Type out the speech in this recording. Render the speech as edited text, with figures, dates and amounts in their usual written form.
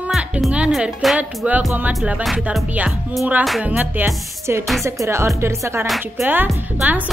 Dengan harga 2,8 juta rupiah, murah banget ya. Jadi segera order sekarang juga, langsung.